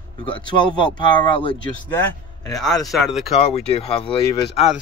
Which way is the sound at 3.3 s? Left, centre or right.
Left.